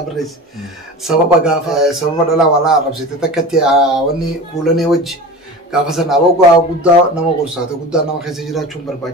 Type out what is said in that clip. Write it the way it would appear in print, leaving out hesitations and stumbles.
Barreesse. Sababa gaafa sababa dhalaa walaa arrabsite takkatti wanni kuulanee wajji gaafa sana aboo guddaa nama gorsaate guddaa nama keessa jiraachuun barbaachisaadha.